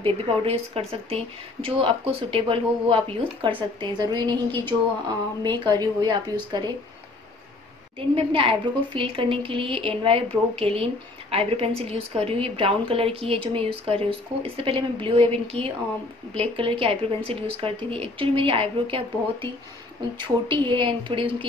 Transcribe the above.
Baby powder use कर सकते हैं। जो आपको सूटेबल हो वो आप यूज़ कर सकते हैं, ज़रूरी नहीं कि जो मैं कर रही हूँ वही आप यूज़ करें। Then मैं अपने आईब्रो को फील करने के लिए NY brow Kaylin eyebrow pencil use कर रही हूँ। ये ब्राउन कलर की है जो मैं यूज़ कर रही हूँ उसको। इससे पहले मैं ब्लू हेवन की ब्लैक कलर की eyebrow pencil use करती थी। एक्चुअली मेरी आईब्रो क्या बहुत ही छोटी है एंड थोड़ी उनकी